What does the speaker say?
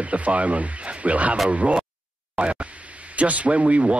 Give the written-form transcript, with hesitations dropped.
The fireman. We'll have a roar fire. Just when we want.